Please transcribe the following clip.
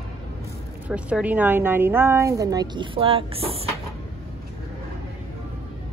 For $39.99, the Nike Flex.